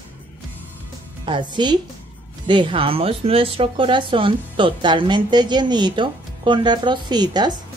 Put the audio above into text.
Así dejamos nuestro corazón totalmente llenito con las rositas.